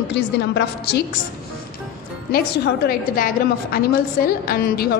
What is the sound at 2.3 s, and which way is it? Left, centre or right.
A woman's voice, left.